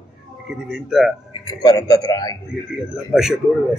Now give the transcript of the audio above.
E che diventa 43 l'ambasciatore della